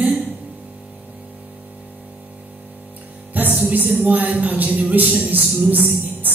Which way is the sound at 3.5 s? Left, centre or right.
Right.